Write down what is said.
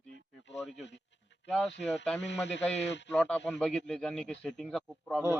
फेब्रुवारीची होती. त्या टायमिंगमध्ये काही प्लॉट आपण बघितले ज्यांनी काही सेटिंगचा खूप प्रॉब्लेम.